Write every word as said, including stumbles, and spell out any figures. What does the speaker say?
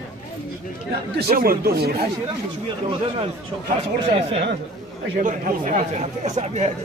صاحبي.